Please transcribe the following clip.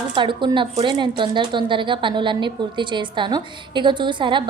పడుకున్నప్పుడే నేను తొందర తొందరగా పనులన్నీ పూర్తి చేస్తాను. ఇక చూసారా?